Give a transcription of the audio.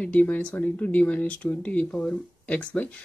D minus 1 into d minus 2 into e power x by.